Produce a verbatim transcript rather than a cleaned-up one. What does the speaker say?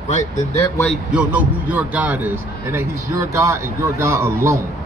Right? Then that way you'll know who your God is, and that he's your God and your God alone.